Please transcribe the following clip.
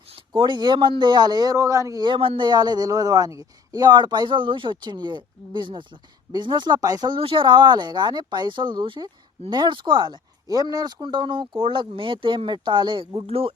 కోడికి ఏ మందు వేయాలి, ఏ రోగానికి ఏ మందు వేయాలి తెలియదు వానికి. ఇక వాడు పైసలు చూసి వచ్చిండు బిజినెస్లో. బిజినెస్లో పైసలు చూసే రావాలి, కానీ పైసలు చూసి నేర్చుకోవాలి. ఏం నేర్చుకుంటావు నువ్వు? కోళ్ళకు మేత ఏం పెట్టాలి, గుడ్లు.